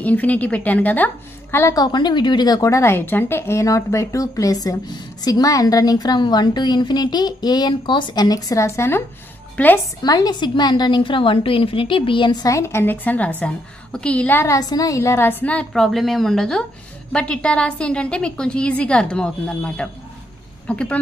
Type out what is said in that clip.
Infinity పెట్టాను కదా, అలా కాకుండా విడివిడిగా కూడా రాయొచ్చు. అంటే a naught by 2 plus sigma n running from 1 to infinity an cos nx రాశాను, ప్లస్ మళ్ళీ sigma n running from 1 to infinity bn sine nx అని రాశాను. ఓకే, ఇలా రాసినా ఇలా రాసినా ప్రాబ్లం ఏమి ఉండదు. బట్ ఇట్టా రాస్తే ఏంటంటే మీకు కొంచెం ఈజీగా అర్థమవుతుంది అనమాట. ఓకే, ఇప్పుడు.